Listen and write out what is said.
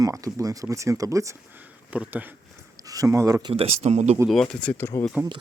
Тут була інформаційна таблиця про те, що мали років 10 тому добудувати цей торговий комплекс.